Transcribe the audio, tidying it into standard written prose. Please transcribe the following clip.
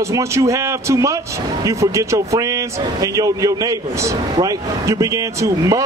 Once you have too much, you forget your friends and your neighbors, right? You begin to murder.